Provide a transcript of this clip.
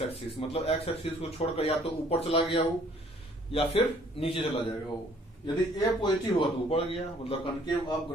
Axis, मतलब x axis को छोड़कर या तो ऊपर चला गया वो या फिर नीचे चला जाएगा वो। यदि ए पॉजिटिव हुआ तो ऊपर गया, मतलब कनकेव अप।